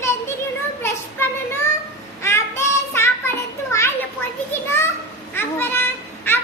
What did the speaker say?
எந்திரிக்கணும், பிரஷ் பண்ணணும், அப்படியே சாப்பாடு எடுத்து வாயில பொத்திக்கணும். அப்புறம்.